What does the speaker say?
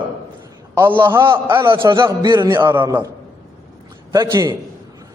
Allah'a el açacak birini ararlar. Peki.